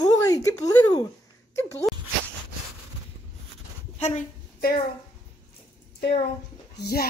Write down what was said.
Boy, get blue. Get blue. Henry, barrel. Barrel. Yeah.